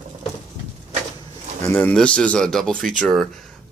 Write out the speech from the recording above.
And then this is a double feature.